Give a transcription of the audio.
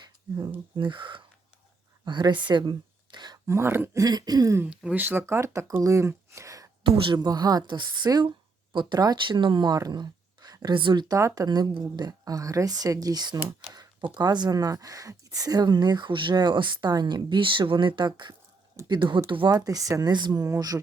В них агресія. Вийшла карта, коли дуже багато сил потрачено марно. Результата не буде. Агресія дійсно показана. І це в них вже останнє. Більше вони так підготуватися не зможуть.